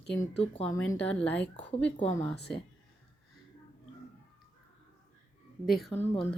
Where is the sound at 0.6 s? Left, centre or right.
Centre.